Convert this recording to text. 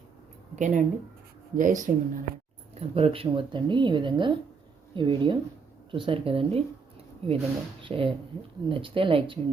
ఓకేనా అండి? జై శ్రీమన్నారాయణ. కల్పవృక్షం వద్దండి. ఈ విధంగా ఈ వీడియో చూసారు కదండి. ఈ విధంగా నచ్చితే లైక్ చేయండి.